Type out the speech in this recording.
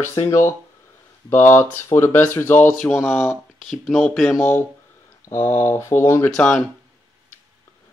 Single, but for the best results you wanna keep no PMO for longer time.